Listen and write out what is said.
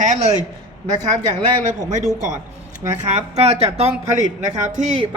ๆเลยนะครับ อย่างแรกเลยผมให้ดูก่อนนะครับ ก็จะต้องผลิตนะครับที่